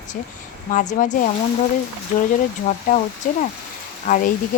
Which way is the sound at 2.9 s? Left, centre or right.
Left.